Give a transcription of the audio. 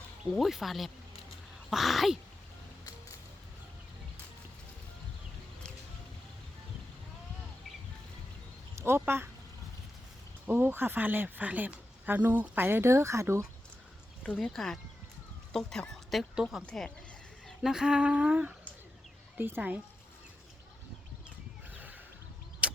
โอ้ยฟ้าแลบ ว้าย โอ้ปะ โอ้ค่ะฟ้าแลบฟ้าแลบสาวนูไปเลยเด้อค่ะดู ดูบรรยากาศ ตกแถวเต็กตกของแท้ นะคะ ดีใจ